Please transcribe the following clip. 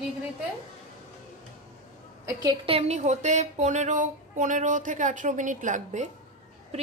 ডিগ্রিতে কেকটা এমনি হতে 15 থেকে 18 মিনিট লাগবে।